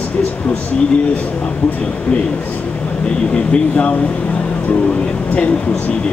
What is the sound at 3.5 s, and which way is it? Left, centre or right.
Speech, left.